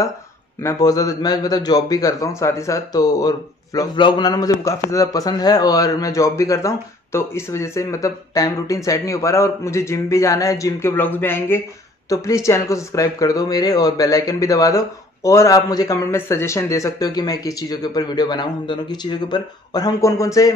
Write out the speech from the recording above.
मैं बहुत ज़्यादा, मैं मतलब जॉब भी करता हूँ साथ ही साथ, तो और व्लॉग बनाना मुझे काफ़ी ज़्यादा पसंद है और मैं जॉब भी करता हूँ, तो इस वजह से मतलब time routine set नहीं हो पा रहा। और मुझे जिम भी जाना है, जिम के व्लॉग्स भी आएंगे, तो प्लीज़ चैनल को सब्सक्राइब कर दो मेरे और बेल आइकन भी दबा दो। और आप मुझे कमेंट में सजेशन दे सकते हो कि मैं किस चीज़ों के ऊपर वीडियो बनाऊँ, हम दोनों किस चीज़ों के ऊपर, और हम कौन कौन से।